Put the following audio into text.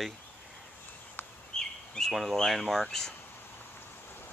It's one of the landmarks.